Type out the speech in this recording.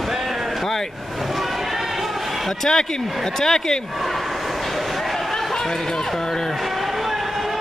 All right. Attack him. Attack him. Way to go, Carter.